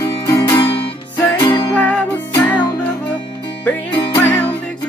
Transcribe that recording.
Saved by the sound of a big pound.